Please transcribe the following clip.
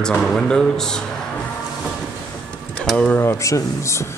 On the windows, power options.